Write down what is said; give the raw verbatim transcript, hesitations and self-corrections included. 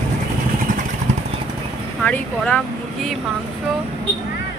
হাঁড়ি, কড়া, মুরগি, মাংস।